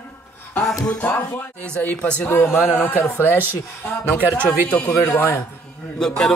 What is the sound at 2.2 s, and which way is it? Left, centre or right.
A man's voice, left.